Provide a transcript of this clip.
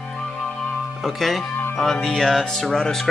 Okay, on the Serato.